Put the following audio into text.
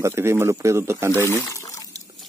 TV meliput untuk Anda ini.